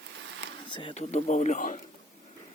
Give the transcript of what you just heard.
Це я тут додавав.